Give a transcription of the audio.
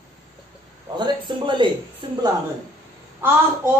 വളരെ സിമ്പിൾ അല്ലേ? സിമ്പിൾ ആണ്. R O.